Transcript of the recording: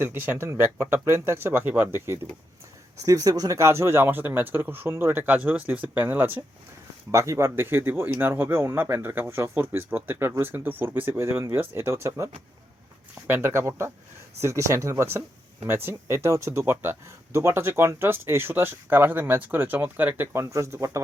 Silky শ্যান্টেন, back পার্টটা plane থাকছে, বাকি পার্ট দেখিয়ে দিব। স্লিভসের পোর্শনে কাজ হবে, জামার সাথে ম্যাচ করে খুব সুন্দর একটা কাজ হবে। স্লিভসের প্যানেল আছে, বাকি পার্ট দেখিয়ে দিব। ইনার হবে, ওড়না, প্যান্টের কাপড় সহ 4 পিস। প্রত্যেকটা ড্রেস কিন্তু 4 পিসে পেয়ে যাবেন ভিউয়ার্স। এটা হচ্ছে আপনার প্যান্টের কাপড়টা, সিল্কি শ্যান্টেন পাচ্ছেন ম্যাচিং। এটা হচ্ছে দুপাট্টা। দুপাট্টা হচ্ছে কন্ট্রাস্ট, এই সুতা কালার সাথে ম্যাচ করে চমৎকার একটা কন্ট্রাস্ট দুপাট্টা।